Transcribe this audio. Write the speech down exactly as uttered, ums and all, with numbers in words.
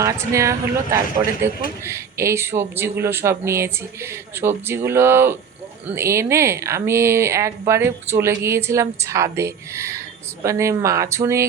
মাছ নেওয়া হলো, তারপরে দেখুন এই সবজিগুলো সব নিয়েছি। সবজিগুলো এনে আমি একবারে চলে গিয়েছিলাম ছাদে, মানে মাছও নিয়ে।